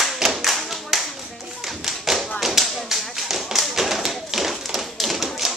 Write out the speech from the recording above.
You know what she was in it? What?